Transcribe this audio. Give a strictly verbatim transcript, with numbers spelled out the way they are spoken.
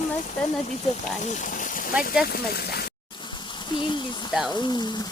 मस्त नदीचं पाणी, मज्जाच मज्जा. Feel is down.